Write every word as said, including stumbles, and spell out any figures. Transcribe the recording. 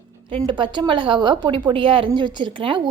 ரெண்டு பச்சை மிளகாவை பொடி பொடியாக அரிஞ்சு வச்சுருக்கிறேன்.